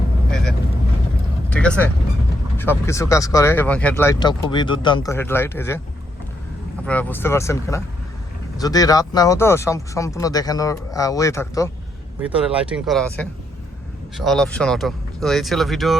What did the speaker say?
এই যে, ঠিক আছে, সব কিছু কাজ করে এবং হেডলাইটটাও খুবই দুর্দান্ত হেডলাইট। এই যে আপনারা বুঝতে পারছেন কিনা, যদি রাত না হতো সম্পূর্ণ দেখানোর ওয়ে থাকতো। ভিতরে লাইটিং করা আছে, all option auto. তো এই ছিল ভিডিও।